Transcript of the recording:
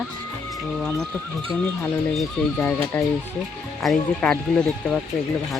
তো আমার তো ভীষণই ভালো লেগেছে এই জায়গাটায় এসে। আর এই যে কাঠগুলো দেখতে পাচ্ছ, এগুলো।